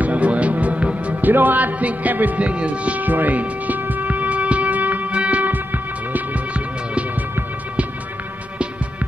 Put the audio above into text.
Somewhere. You know, I think everything is strange.